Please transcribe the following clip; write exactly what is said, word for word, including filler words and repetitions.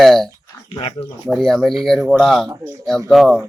మరి ఎమ్మెల్యే గారు కూడా ఎంతో.